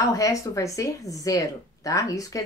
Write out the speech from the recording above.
O resto vai ser zero, tá? Isso quer